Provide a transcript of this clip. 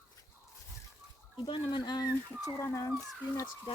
Iba naman ang itsura ng spinach, guys.